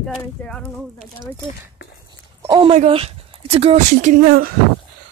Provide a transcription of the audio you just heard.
Guy right there. I don't know who that guy right there. Oh my god. It's a girl. She's getting out.